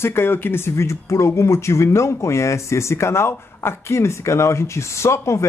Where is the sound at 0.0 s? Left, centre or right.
Left.